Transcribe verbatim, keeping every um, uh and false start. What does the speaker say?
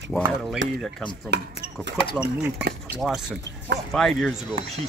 Wow. We had a lady that come from Coquitlam, moved to Tsawwassen five years ago. She